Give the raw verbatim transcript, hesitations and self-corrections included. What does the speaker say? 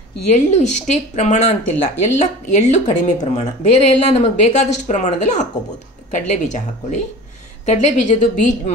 ಎಳ್ಳು ಇಷ್ಟೇ ಪ್ರಮಾಣ ಅಂತಿಲ್ಲ, ಎಲ್ಲ ಎಳ್ಳು ಕಡಿಮೆ ಪ್ರಮಾಣ, ಬೇರೆ ಎಲ್ಲ ನಮಗೆ ಬೇಕಾದಷ್ಟು ಪ್ರಮಾಣದಲ್ಲಿ ಹಾಕ್ಕೋಬೋದು. ಕಡಲೆ ಬೀಜ ಹಾಕ್ಕೊಳ್ಳಿ. ಕಡಲೆ ಬೀಜದ್ದು ಬೀಜ.